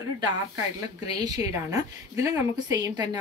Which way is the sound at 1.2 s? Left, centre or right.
Centre.